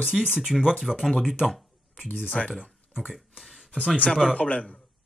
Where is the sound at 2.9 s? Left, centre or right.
Centre.